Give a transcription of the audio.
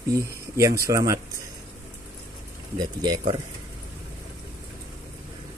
Yang selamat ada 3 ekor.